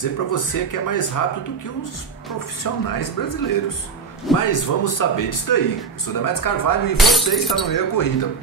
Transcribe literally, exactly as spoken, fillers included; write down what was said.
Dizer para você que é mais rápido do que os profissionais brasileiros. Mas vamos saber disso daí. Eu sou Demetrios Carvalho e você está no E A Corrida.